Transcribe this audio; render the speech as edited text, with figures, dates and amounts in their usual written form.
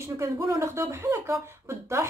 شنو كنقولوا ناخذوها بحال هكا بالضحك.